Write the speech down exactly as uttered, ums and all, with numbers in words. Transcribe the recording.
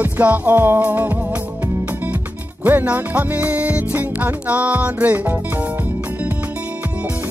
Ka o kwena kamiting anandre.